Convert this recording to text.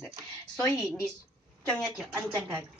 所以你將一條骯髒嘅。